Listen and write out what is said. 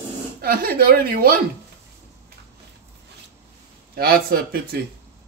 I think they already won. That's a pity.